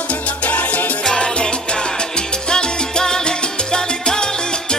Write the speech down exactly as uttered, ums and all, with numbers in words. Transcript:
Cali, Cali, Cali. Cali, Cali, Cali, Cali.